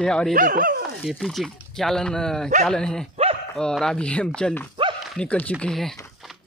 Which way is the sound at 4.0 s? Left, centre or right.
Left.